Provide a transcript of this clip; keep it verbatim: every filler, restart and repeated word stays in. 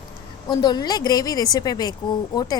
ಒಂದೊಳ್ಳೆ gravy recipe ಬೇಕು, hotel.